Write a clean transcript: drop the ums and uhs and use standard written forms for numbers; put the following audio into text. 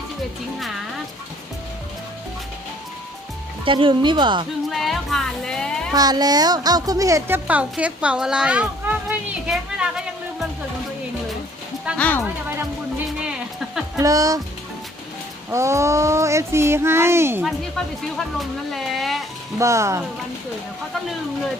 11 สิงหา จะถึงนี่บ่ ถึงแล้วผ่านแล้ว ผ่านแล้ว เอ้าก็ไม่เห็นจะเป่าเค้กเป่าอะไร เอ้าก็ไม่มีเค้กไม่ดาก็ยังลืมวันเกิดของตัวเองเลย ตั้งใจว่าจะไปทำบุญให้แม่ เลอโอ้ FC ให้ วันที่ค่อยไปซื้อพัดลมนั่นแหละ บ่ เออวันเกิดน่ะเขาก็ลืมเลย